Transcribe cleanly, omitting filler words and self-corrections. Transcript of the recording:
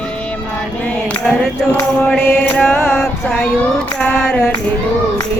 મને ઘર ચોડે રક્ષાયું ચાર લીલું.